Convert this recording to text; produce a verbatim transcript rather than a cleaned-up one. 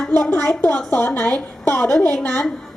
ลงท้ายตัวอักษรไหนต่อด้วยเพลงนั้น